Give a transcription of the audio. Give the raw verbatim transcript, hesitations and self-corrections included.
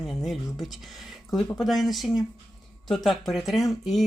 Не любить, коли попадає насіння. То так перетрем і.